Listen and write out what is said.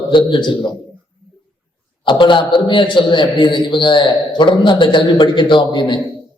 தெரிஞ்சு வச்சிருக்கிறோம். அப்ப நான் பெருமையா சொல்லுவேன், அப்படின்னு இவங்க தொடர்ந்து அந்த கல்வி படிக்கட்டும் அப்படின்னு.